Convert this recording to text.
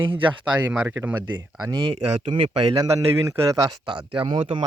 जास्त आहे मार्केटमध्ये आणि तुम्ही पहिल्यांदा नवीन करत असता, त्यामुळं तुम्हाला.